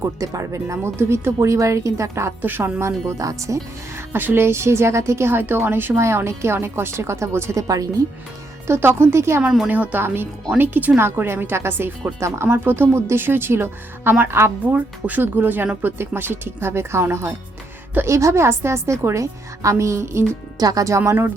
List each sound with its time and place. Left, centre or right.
0.2 s speech: right
2.4 s speech: right
7.7 s speech: right
8.6 s speech: right
9.4 s speech: centre
9.6 s speech: centre
14.7 s speech: centre; by 20.2 s right
20.6 s speech: right